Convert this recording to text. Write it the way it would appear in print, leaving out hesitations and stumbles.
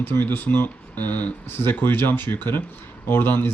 Tanıtım videosunu size koyacağım şu yukarı. Oradan.